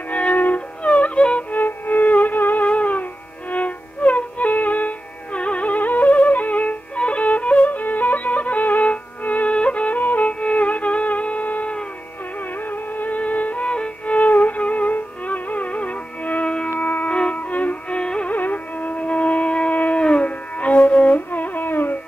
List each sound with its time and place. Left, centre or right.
0.1 s music: left
1.6 s music: left
18.3 s music: left